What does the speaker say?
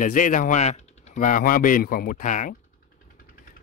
Là dễ ra hoa và hoa bền khoảng 1 tháng.